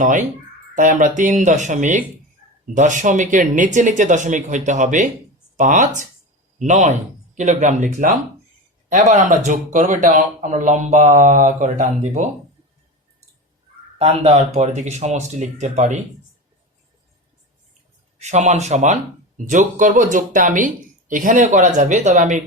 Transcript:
9, তাই আমরা 3 দশমিক, দশমিকের নিচে নিচে দশমিক হইতে হবে, 59 কিলোগ্রাম লিখলাম। এবার আমরা যোগ করব, এটা আমরা লম্বা করে টান দিব। টান দেওয়ার পর এদিকে সমষ্টি লিখতে পারি, সমান সমান যোগ করব। যোগটা আমি এখানেও করা যাবে, তবে আমি।